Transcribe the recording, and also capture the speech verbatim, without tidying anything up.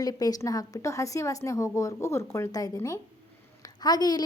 ಪೇಸ್ಟ್ನ ಹಾಕಿಬಿಟ್ಟು ಹಸಿ ವಾಸನೆ ಹೋಗೋವರೆಗೂ ಹುರ್ಕೊಳ್ತಾ ಇದ್ದೀನಿ. ಹಾಗೆ ಇಲ್ಲಿ.